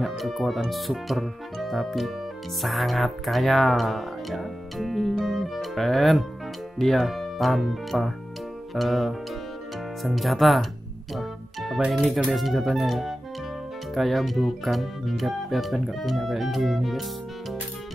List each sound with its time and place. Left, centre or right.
0.0 s speech: centre
11.1 s music: centre
12.0 s speech: right
12.4 s speech: centre